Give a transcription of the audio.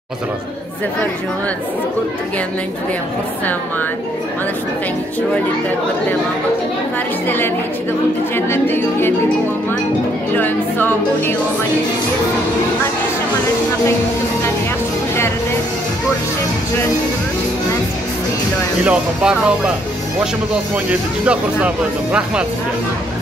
Hozir. Zafarjon, sizni ko'rib turganimdan juda ham xursandman. Mana shunaqangi chiroyli tadbirda man farishtalarning ichida xuddi jannatda yurgandek bo'laman. Iloyim sog' bo'ling, omadingiz bersin. Hamisha mana shunaqa yurtimizning yaxshi kunlarida ko'rishib, uchrashib turish nasib qilsin iloyim. Ilohim, Barno opa, boshimiz osmonga yetdi. Juda xursand bo'ldim. Rahmat sizga.